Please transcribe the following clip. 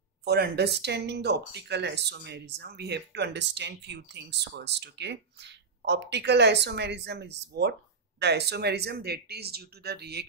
For understanding the optical isomerism, we have to understand few things first, okay? Optical isomerism is what? The isomerism that is due to the